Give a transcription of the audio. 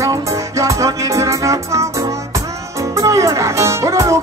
You turn into the knockout. You don't hear that. You don't look.